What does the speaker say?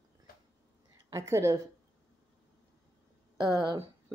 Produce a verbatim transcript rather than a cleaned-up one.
I could have uh,